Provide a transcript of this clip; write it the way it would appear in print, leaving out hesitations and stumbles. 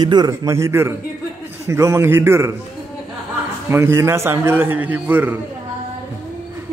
Hidur, menghidur. Gue menghidur. Menghina sambil hibur.